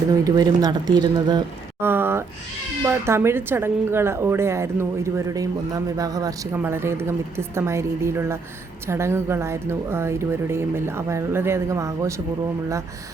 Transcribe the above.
ഇരുവരും നടത്തിയിരുന്നത്. തമിഴ് ചടങ്ങുകളോടെയായിരുന്നു ഇരുവരുടെയും ഒന്നാം വിവാഹ വാർഷികം. വളരെയധികം വ്യത്യസ്തമായ രീതിയിലുള്ള ചടങ്ങുകളായിരുന്നു ഇരുവരുടെയും. വളരെയധികം ആഘോഷപൂർവ്വമുള്ള.